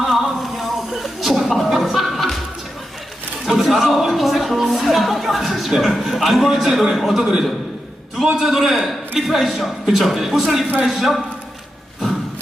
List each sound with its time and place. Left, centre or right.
0.0 s a sound: centre
3.4 s a man's voice: centre
7.2 s a man's voice: centre